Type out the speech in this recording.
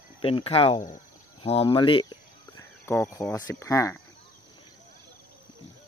เป็นข้าว หอมมะลิกข15